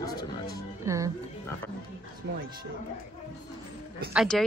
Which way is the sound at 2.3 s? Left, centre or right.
Right.